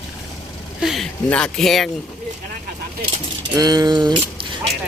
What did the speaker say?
หนักแฮง